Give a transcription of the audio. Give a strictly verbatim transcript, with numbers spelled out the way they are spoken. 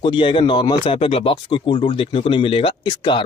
को दिया जाएगा नॉर्मल सा यहाँ पे ग्लव बॉक्स, कोई कूल डूल देखने को नहीं मिलेगा इस कार।